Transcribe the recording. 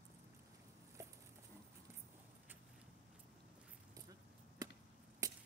Good.